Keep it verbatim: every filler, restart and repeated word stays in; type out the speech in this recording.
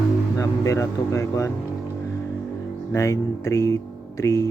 Number ato kay kuan nine three three.